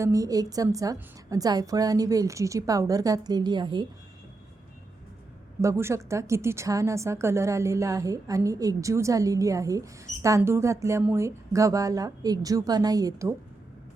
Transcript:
मी 1 चमचा जायफळ आणि वेलचीची पावडर घातलेली आहे. बघू शकता किती छान असा कलर आलेला आहे आणि एकजीव झालेली आहे. तांदूळ घातल्यामुळे गव्हाला एकजीवपणा येतो.